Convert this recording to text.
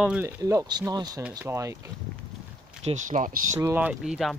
It looks nice and it's like just like slightly damp.